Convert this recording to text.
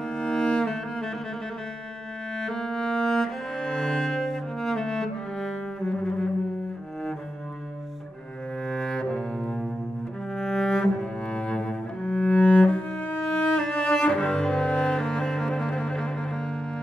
(no speech)